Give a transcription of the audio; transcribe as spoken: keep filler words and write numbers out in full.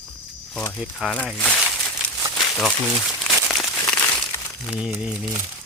พอเห็ดขาไล่ ดอกนี้ นี่นี่นี่